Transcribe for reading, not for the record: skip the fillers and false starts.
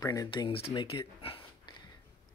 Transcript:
Printed things to make it.